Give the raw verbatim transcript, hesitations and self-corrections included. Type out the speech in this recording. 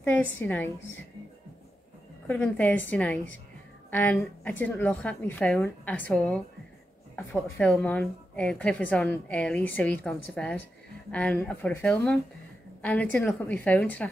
Thursday night. Could have been Thursday night. And I didn't look at my phone at all. I put a film on. Uh, Cliff was on early, so he'd gone to bed. And I put a film on. And I didn't look at my phone till